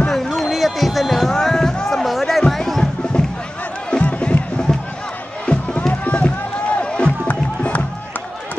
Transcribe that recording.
หนึ่งลูกนี้จะตีเสมอได้ไหม